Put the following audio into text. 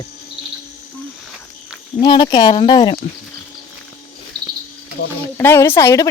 ഇനി അവിടെ കയറേണ്ട വരും. എടാ, ഒരു സൈഡ്.